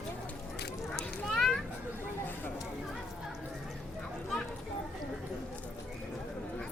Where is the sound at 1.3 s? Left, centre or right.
Centre.